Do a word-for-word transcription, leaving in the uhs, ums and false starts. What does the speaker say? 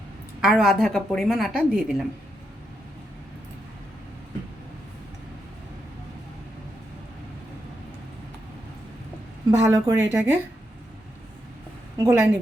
আরও আধা কাপ পরিমাণ আটা দিয়ে দিলাম। ভালো করে এটাকে গোলায় নিব।